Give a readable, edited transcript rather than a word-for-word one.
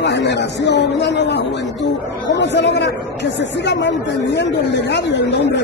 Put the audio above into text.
Generación, una nueva juventud, ¿cómo se logra que se siga manteniendo el legado y el nombre?